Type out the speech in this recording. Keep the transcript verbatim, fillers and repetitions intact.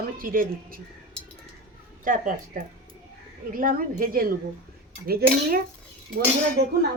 আমি চিড়ে দিচ্ছি চার পাঁচটা। এগুলো আমি ভেজে নেবো। ভেজে নিয়ে বন্ধুরা দেখুন।